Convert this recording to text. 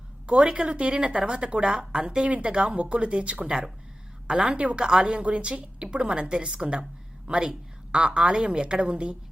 కోరికలు తీరిన తర్వాత కూడా అంతే వింతగా మొక్కులు తీర్చుకుంటారు. అలాంటి ఒక ఆలయం గురించి ఇప్పుడు మనం తెలుసుకుందాం. మరి ఆ ఆలయం ఎక్కడ ఉంది?